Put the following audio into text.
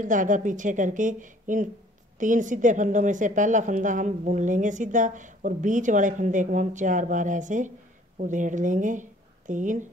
धागा पीछे करके इन 3 सीधे फंदों में से पहला फंदा हम बुन लेंगे सीधा और बीच वाले फंदे को हम 4 बार ऐसे उधेड़ लेंगे, 3।